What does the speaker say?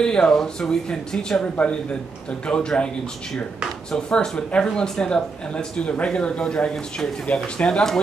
Video so we can teach everybody the Go Dragons cheer. So first, would everyone stand up and let's do the regular Go Dragons cheer together. Stand up.